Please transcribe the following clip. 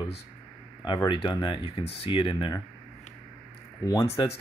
I've already done that. You can see it in there. Once that's